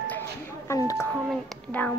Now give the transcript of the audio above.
And comment down.